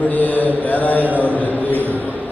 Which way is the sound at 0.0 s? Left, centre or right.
Left.